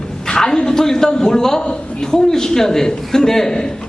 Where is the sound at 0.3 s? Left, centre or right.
Centre.